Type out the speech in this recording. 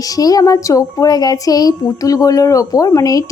সেই আমার চোখ পড়ে গেছে এই পুতুলগুলোর ওপর, মানে এই।